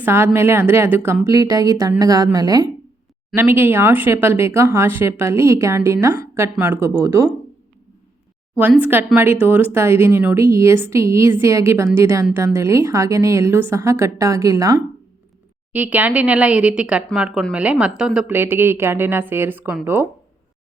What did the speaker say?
ಆದಮೇಲೆ, ಅಂದರೆ ಅದು ಕಂಪ್ಲೀಟಾಗಿ ತಣ್ಣಗಾದಮೇಲೆ ನಮಗೆ ಯಾವ ಶೇಪಲ್ಲಿ ಬೇಕೋ ಆ ಶೇಪಲ್ಲಿ ಈ ಕ್ಯಾಂಡಿನ ಕಟ್ ಮಾಡ್ಕೋಬೋದು. ಒನ್ಸ್ ಕಟ್ ಮಾಡಿ ತೋರಿಸ್ತಾ ಇದ್ದೀನಿ ನೋಡಿ, ಎಷ್ಟು ಈಸಿಯಾಗಿ ಬಂದಿದೆ ಅಂತಂದೇಳಿ. ಹಾಗೆಯೇ ಎಲ್ಲೂ ಸಹ ಕಟ್ಟಾಗಿಲ್ಲ. ಈ ಕ್ಯಾಂಡಿನೆಲ್ಲ ಈ ರೀತಿ ಕಟ್ ಮಾಡ್ಕೊಂಡ್ಮೇಲೆ ಮತ್ತೊಂದು ಪ್ಲೇಟಿಗೆ ಈ ಕ್ಯಾಂಡಿನ ಸೇರಿಸ್ಕೊಂಡು.